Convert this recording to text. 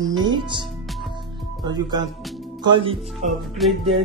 Meat, or you can call it upgraded.